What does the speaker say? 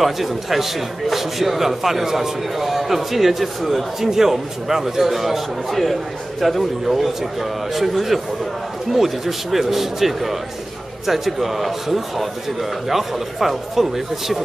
望这种态势持续不断的发展下去。那么今天我们主办了这个首届佳冬旅游这个宣传日活动，目的就是为了使这个在这个很好的这个良好的氛围和气氛。